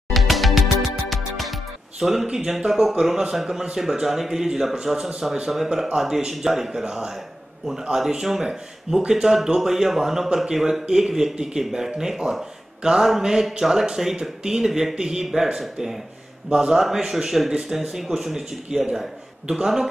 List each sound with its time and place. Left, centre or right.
0.1 s music: centre
2.5 s speech: centre